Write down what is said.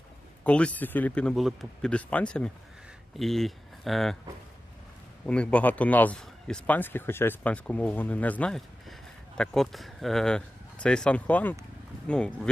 Колись ці Філіппіни були під іспанцями, і у них багато назв іспанських, хоча іспанську мову вони не знають. Так от, цей Сан-Хуан, ну,